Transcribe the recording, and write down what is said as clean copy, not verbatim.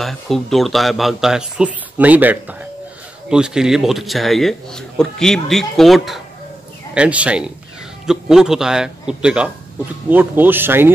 है, खूब दौड़ता है, भागता है, सुस्त नहीं बैठता है, तो इसके लिए बहुत अच्छा है ये। और keep the coat and shiny, जो कोट होता है कुत्ते का, उस कोट को शाइनी।